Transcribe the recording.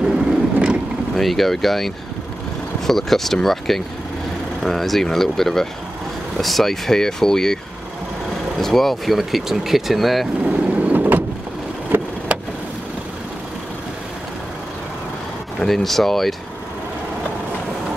There you go again, full of custom racking. There's even a little bit of a safe here for you as well if you want to keep some kit in there. And inside,